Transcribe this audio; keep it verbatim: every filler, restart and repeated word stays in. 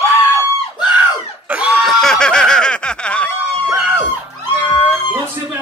One step.